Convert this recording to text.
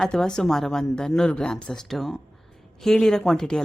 ಅಥವಾ ಸುಮಾರು ಒಂದು 100 ಗ್ರಾಮ್ಸಷ್ಟು. ಹೇಳಿರೋ ಕ್ವಾಂಟಿಟಿ.